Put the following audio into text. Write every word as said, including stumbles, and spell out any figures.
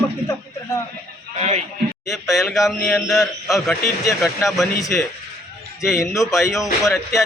જે પહેલગામની અંદર અઘટિત જે ઘટના બની છે, જે હિન્દુ ભાઈઓ ઉપર અત્યાચાર.